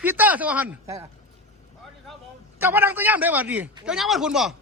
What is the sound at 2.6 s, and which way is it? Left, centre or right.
A man's voice, centre.